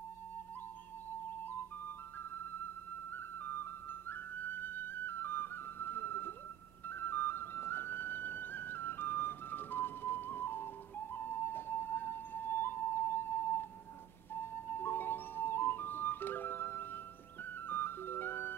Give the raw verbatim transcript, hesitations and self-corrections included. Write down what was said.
(no speech)